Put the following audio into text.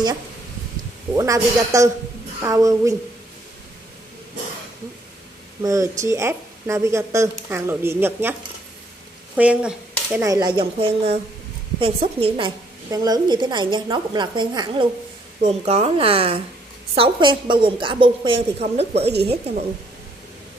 Nhé, của Navigator Power Wing MGF Navigator, hàng nội địa Nhật nhé. Khoen này, cái này là dòng khoen, khoen xúc như thế này, khoen lớn như thế này nha, nó cũng là khoen hãng luôn, gồm có là 6 khoen, bao gồm cả bông khoen thì không nứt vỡ gì hết nha mọi người.